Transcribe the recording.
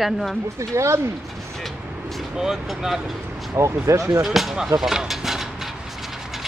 Nur. Muss dich erden. Und Kognate. Auch ein sehr schöner Treffer.